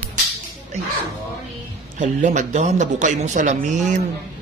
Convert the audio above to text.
Ay, hala, madam, nabuka imong salamin.